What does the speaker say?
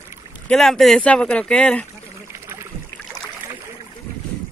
Gran de sapo creo que era.